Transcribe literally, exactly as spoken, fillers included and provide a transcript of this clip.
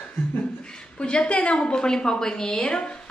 Podia ter, né, um robô pra limpar o banheiro.